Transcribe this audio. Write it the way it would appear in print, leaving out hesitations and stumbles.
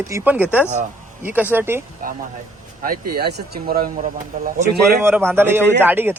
ती पण घेतेस? ही कशासाठी? काम आहे हाय ते अशाच चिंबोरा विंबोरा बांधायला. चिंबोरे मोरे बांधायला एवढी जाडी घेतली.